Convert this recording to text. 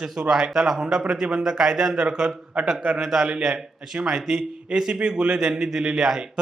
सुरू आहे. त्याला हुंडा प्रतिबंध कायद्याअंतर्गत अटक करण्यात आलेली आहे, अशी माहिती ACP Guled यांनी दिलेली आहे.